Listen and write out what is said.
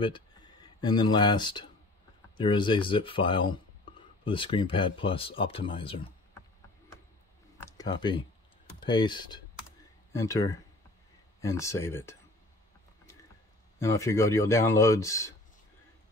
It. And then last, there is a zip file for the ScreenPad Plus Optimizer. Copy, paste, enter, and save it. Now if you go to your downloads,